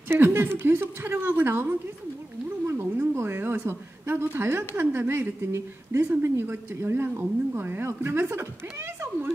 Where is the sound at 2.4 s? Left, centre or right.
Right.